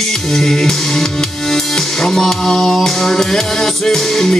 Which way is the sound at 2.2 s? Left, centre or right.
Centre.